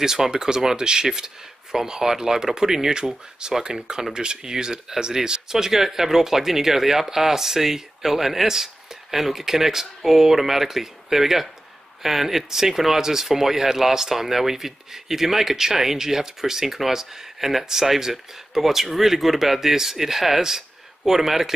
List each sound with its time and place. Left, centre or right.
0.0 s speech: centre
2.9 s speech: right